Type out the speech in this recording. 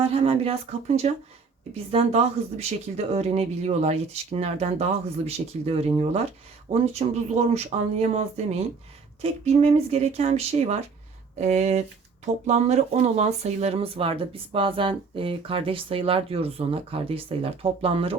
Hemen biraz kapınca bizden daha hızlı bir şekilde öğrenebiliyorlar. Yetişkinlerden daha hızlı bir şekilde öğreniyorlar. Onun için bu zormuş anlayamaz demeyin. Tek bilmemiz gereken bir şey var. Toplamları 10 olan sayılarımız vardı. Biz bazen kardeş sayılar diyoruz ona. Kardeş sayılar. Toplamları